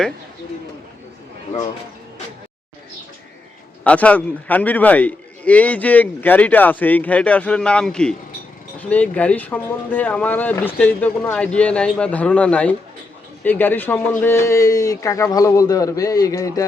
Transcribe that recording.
Hello. আচ্ছা হানবীর ভাই, এই যে গাড়িটা আছে, এই গাড়িটা আসলে নাম কি? আসলে এই গাড়ি সম্বন্ধে আমার বিস্তারিত কোনো আইডিয়া নাই বা ধারণা নাই। এই গাড়ি সম্বন্ধে এই কাকা ভালো বলতে পারবে। এই গাড়িটা।